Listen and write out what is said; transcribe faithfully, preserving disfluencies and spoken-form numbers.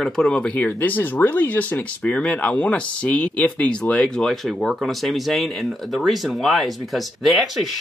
Going to put them over here. This is really just an experiment. I want to see if these legs will actually work on a Sami Zayn, and the reason why is because they actually